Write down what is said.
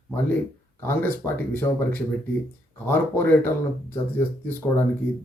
మళ్ళీ కాంగ్రెస్ పార్టీకి విషమ పరీక్ష పెట్టి కార్పొరేటర్లను జత తీసుకోవడానికి.